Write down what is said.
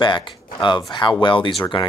of how well these are going